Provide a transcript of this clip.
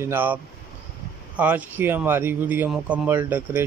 जनाब आज की हमारी वीडियो मुकम्मल डेकोरेशन।